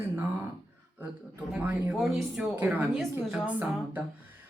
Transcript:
На турманієвому Повністю організм кераміки. Так лежав само, да.